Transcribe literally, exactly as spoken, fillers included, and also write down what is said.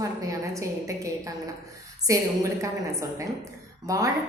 இருக்கும் யாராச்சும் என்கிட்ட கேட்டாங்கன்னா. சரி, உங்களுக்காக நான் சொல்கிறேன். வாழை.